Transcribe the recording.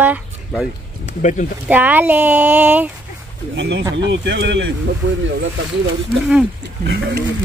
Bye. Dale. Manda un saludo, tía, dale. No puede ni hablar tan duro ahorita.